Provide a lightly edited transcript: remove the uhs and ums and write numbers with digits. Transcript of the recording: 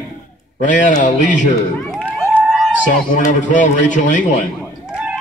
Brianna Leisure. Sophomore number 12, Rachel England.